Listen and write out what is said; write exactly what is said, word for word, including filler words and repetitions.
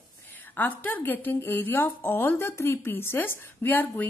After getting area of all the three pieces, we are going